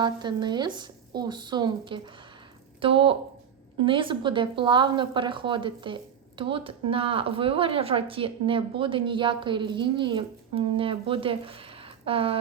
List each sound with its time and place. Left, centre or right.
0.0 s speech: centre